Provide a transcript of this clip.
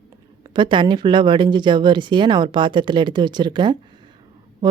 இப்போ தண்ணி ஃபுல்லாக வடிஞ்சு ஜவ்வரிசியை நான் ஒரு பாத்திரத்தில் எடுத்து வச்சுருக்கேன்.